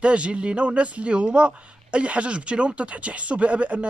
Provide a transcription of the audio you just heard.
محتاجين لينا، والناس اللي هما اي حاجة جبتي لهم تحسوا بها بان.